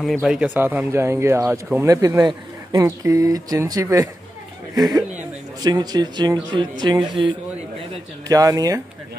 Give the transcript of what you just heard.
हमी भाई के साथ हम जाएंगे आज घूमने फिरने इनकी चिंची पे। चिंची चिंची चिंची क्या नहीं है?